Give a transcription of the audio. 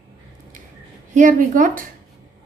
Here we got